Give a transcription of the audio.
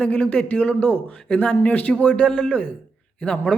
എന്തെങ്കിലും തെറ്റുകളുണ്ടോ എന്ന് അന്വേഷിച്ച് പോയിട്ടല്ലല്ലോ ഇത്. നമ്മുടെ.